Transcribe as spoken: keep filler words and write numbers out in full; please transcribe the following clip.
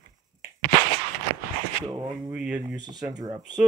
So we had to use the sensor app. So.